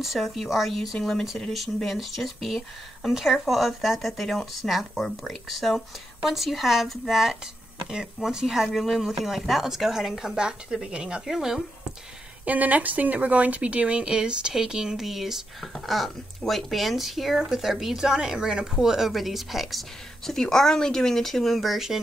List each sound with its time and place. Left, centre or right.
0.0 s speech: centre
0.9 s speech: centre
1.9 s speech: centre
11.3 s speech: centre
12.4 s speech: right; by 19.8 s centre
20.2 s speech: centre